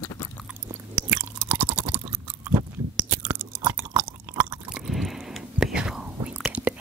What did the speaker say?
Before we get